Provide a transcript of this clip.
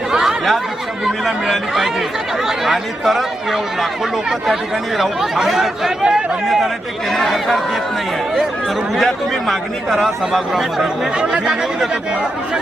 या दीक्षाभूमीला मिळाली पाहिजे आणि तरच लाखो लोक त्या ठिकाणी थांबू शकतात, अन्यथा ते केंद्र सरकार देत नाही आहे. तर उद्या तुम्ही मागणी करा सभागृहामध्ये, मी लिहून देतो तुम्हाला.